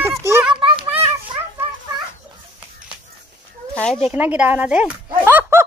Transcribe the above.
किसकी? हाय देखना गिरा ना दे।